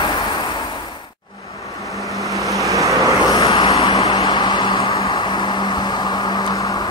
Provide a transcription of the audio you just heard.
(no speech)